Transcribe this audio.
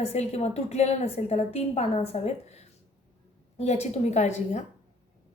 नसेल किंवा तुटलेलं नसेल, त्याला 3 पानं असावेत, याची तुम्ही काळजी घ्या.